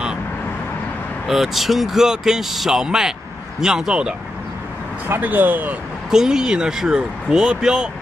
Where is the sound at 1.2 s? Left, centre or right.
Centre.